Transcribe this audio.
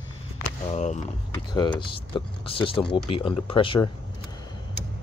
because the system will be under pressure.